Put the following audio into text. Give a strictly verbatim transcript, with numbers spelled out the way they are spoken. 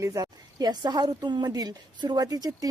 जातात. या सहा ऋतूंमधील सुरुवातीचे तीन.